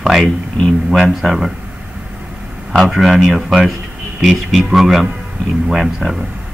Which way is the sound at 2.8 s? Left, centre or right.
Centre.